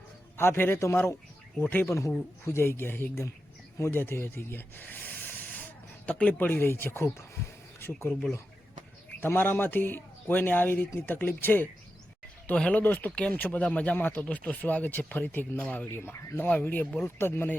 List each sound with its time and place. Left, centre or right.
0.3 s a man's voice: left
1.9 s speech: left
2.4 s a man's voice: left
3.8 s speech: left
6.3 s a man's voice: left
9.2 s a man's voice: left
12.5 s speech: left
15.9 s speech: left
16.6 s a man's voice: left
17.0 s a man's voice: left